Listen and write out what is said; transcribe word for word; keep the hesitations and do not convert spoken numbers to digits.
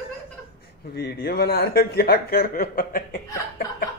Video बना रहे हो, क्या कर रहे हो भाई?